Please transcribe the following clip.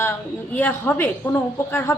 ইয়ে হবে, কোনো উপকার হবে?